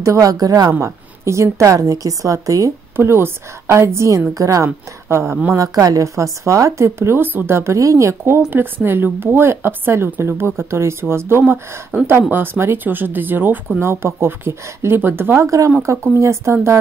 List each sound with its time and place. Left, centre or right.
0.0 s a woman's voice: right
0.8 s speech: right
3.0 s speech: right
5.1 s speech: right
5.5 s speech: right
15.4 s speech: right